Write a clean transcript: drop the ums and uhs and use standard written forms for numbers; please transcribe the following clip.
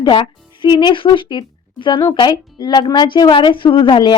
सध्या सिनेसृष्टीत जणू काही लग्नाचे वारे सुरू झाले.